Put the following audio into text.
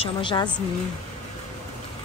Chama jasmim.